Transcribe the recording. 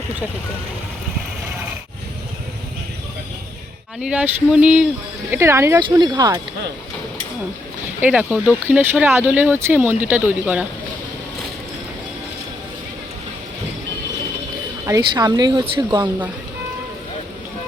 ফুচকা খেতে। রানী রাসমণির, এটা রানী রাসমণি ঘাট। এই দেখো দক্ষিণেশ্বরের আদলে হচ্ছে এই মন্দিরটা তৈরি করা। আর এই সামনেই হচ্ছে গঙ্গা।